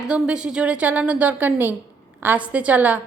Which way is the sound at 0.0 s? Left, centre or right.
Centre.